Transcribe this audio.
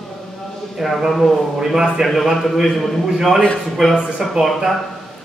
Eravamo rimasti al 92esimo di Mugioli su quella stessa porta.